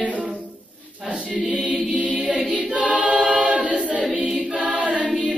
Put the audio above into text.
Hashira igihe gito byose bikarangira.